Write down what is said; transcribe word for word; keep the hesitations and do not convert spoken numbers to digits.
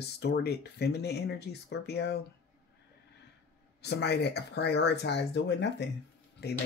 Distorted feminine energy, Scorpio. Somebody that prioritized doing nothing. They lay